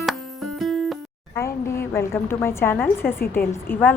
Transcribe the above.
Hi అండి, welcome to my channel Sasi Tales. ఇవాళ